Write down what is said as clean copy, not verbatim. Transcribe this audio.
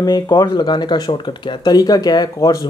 में कॉर्ड्स लगाने का शॉर्टकट क्या है, तरीका क्या है कॉर्ड्स।